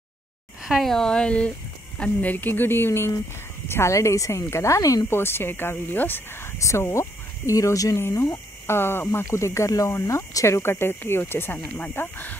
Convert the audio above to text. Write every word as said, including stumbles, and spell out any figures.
Hi all, అందరికీ good evening. చాలా days అయింది కదా నేను పోస్ట్ చేయక వీడియోస్. సో ఈరోజు నేను ఆ, మాకు దగ్గరలో ఉన్న చెరువు కట్టకి వచ్చేసాను అనమాట.